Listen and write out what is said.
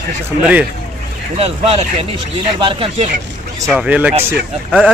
X mliḥ. Dina lbaraka, nican, dina lbaraka n tiɣri. Ṣafi, yallah ksi.